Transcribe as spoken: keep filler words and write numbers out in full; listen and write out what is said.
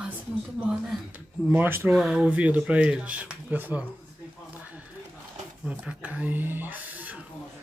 Nossa, muito bom, né? Mostra o vidro pra eles, pessoal. Vai pra cá isso.